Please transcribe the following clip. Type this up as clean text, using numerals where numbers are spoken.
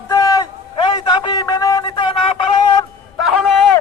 এই দাবি মেনে নিতে না পারেন তাহলে।